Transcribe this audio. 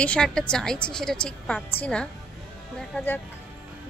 এই শার্টটা চাইছি সেটা ঠিক পাচ্ছি না, দেখা যাক।